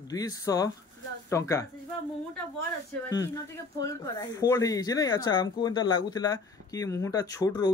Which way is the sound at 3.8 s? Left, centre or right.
Centre.